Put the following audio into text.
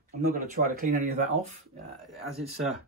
I'm not going to try to clean any of that off, as it's a